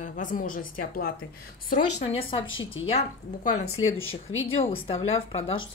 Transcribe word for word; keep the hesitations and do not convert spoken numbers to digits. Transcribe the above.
Возможности оплаты. Срочно мне сообщите. Я буквально в следующих видео выставляю в продажу.